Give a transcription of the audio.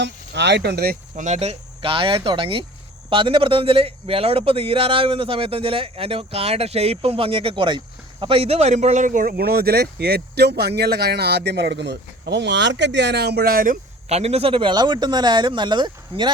ആയിട്ടുണ്ട്, ദേ നന്നായിട്ട് കായായി തുടങ്ങി. അപ്പം അതിന്റെ പ്രത്യേകത വെച്ചാൽ വിളവെടുപ്പ് തീരാറായി വന്ന സമയത്ത് വെച്ചാൽ അതിന്റെ കായുടെ ഷേപ്പും ഭംഗിയൊക്കെ കുറയും. അപ്പോൾ ഇത് വരുമ്പോഴുള്ള ഗുണമെന്ന് വെച്ചാൽ ഏറ്റവും ഭംഗിയുള്ള കായാണ് ആദ്യം വിളവെടുക്കുന്നത്. അപ്പോൾ മാർക്കറ്റ് ചെയ്യാനാകുമ്പോഴായാലും കണ്ടിന്യൂസ് ആയിട്ട് വിളവ് കിട്ടുന്നതിലായാലും നല്ലത് ഇങ്ങനെ.